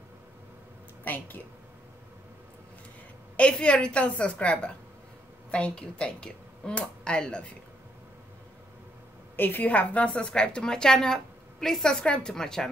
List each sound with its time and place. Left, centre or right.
1.0 s speech: left
3.3 s a woman's voice: centre
9.4 s a woman's voice: left; by 12.6 s centre